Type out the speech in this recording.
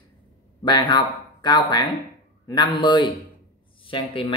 Bàn học cao khoảng 50 cm.